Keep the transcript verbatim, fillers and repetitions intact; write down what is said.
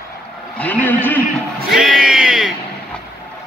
Jimmy. G.